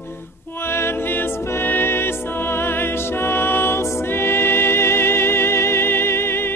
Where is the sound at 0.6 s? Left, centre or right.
Left.